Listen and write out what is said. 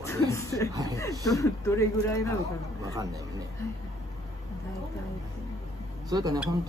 どれぐらいなのかな。わかんないもんね。はい。大体。それかね、本当。